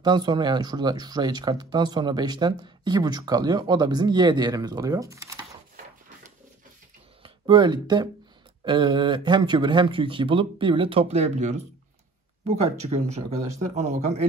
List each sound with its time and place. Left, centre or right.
0.0 s speech: centre
7.2 s speech: centre